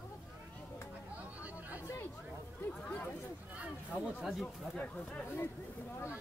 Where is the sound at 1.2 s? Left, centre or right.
Centre.